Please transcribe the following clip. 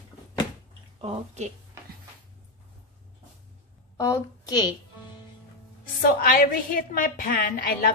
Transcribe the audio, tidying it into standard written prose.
Okay. So I reheat my pan. I love